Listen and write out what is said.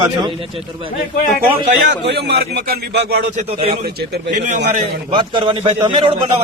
છો તો કોણ, કયો માર્ગ મકાન વિભાગ વાળો છે? તો તેનું અમારે વાત કરવાની. ભાઈ, તમે રોડ બનાવવા.